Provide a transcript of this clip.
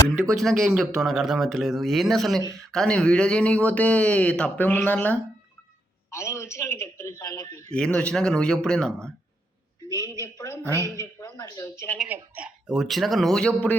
ఇంటికి వచ్చినాక ఏం చెప్తావు? నాకు అర్థమవుతలేదు. ఏంది అసలు? కానీ నేను వీడియో చేయనీకి పోతే తప్పేముంది దానిలో? అదే వచ్చినాక చెప్తున్నా సంగతి. ఏంది వచ్చినాక నువ్వు చెప్పుడేందమ్మా? నేను చెప్పడం, మరి ఏం చెప్పడం, మరి వచ్చినాక చెప్తా. వచ్చినాక నువ్వు చెప్పుడు.